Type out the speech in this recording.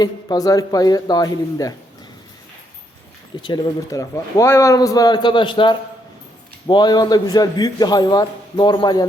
Pazarlık payı dahilinde. Geçelim öbür tarafa. Bu hayvanımız var arkadaşlar. Bu hayvan da güzel, büyük bir hayvan. Normal yani.